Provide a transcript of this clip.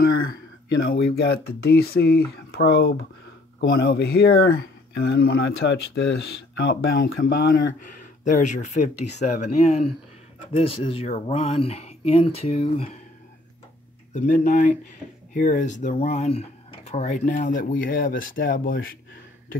You know, we've got the DC probe going over here, and then when I touch this outbound combiner, there's your 57N. This is your run into the Midnite. Here is the run for right now that we have established to